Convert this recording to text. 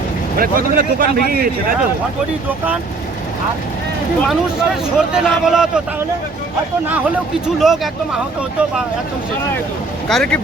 মানে কতগুলো দোকান ভেঙে গিয়েছে, তাই তো? ভরভরি দোকান। আর যদি মানুষকে সরতে না বলা হতো তাহলে হয়তো না হলেও কিছু লোক একদম আহত হতো বা একদম শেষ হয়ে যেত। গাড়ি কি?